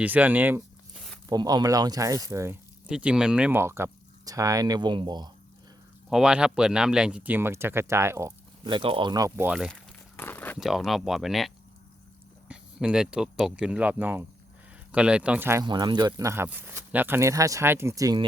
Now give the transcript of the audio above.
ผีเสื้อนี้ ผมเอามาลองใช้เฉยที่จริงมันไม่เหมาะกับใช้ในวงบ่อ เพราะว่าถ้าเปิดน้ำแรงจริงๆ มันจะกระจายออก แล้วก็ออกนอกบ่อเลย มันจะออกนอกบ่อแบบนี้ มันจะตกอยู่รอบนอก ก็เลยต้องใช้หัวน้ำหยดนะครับ แล้วคราวนี้ถ้าใช้จริงๆ